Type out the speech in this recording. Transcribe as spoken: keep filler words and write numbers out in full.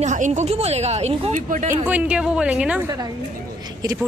इनको क्यों बोलेगा? इनको इनको इनके वो बोलेंगे ना। ये रिपोर्ट।